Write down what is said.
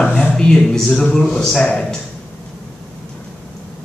Unhappy and miserable or sad.